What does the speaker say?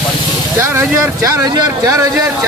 4000, 4000, 4000.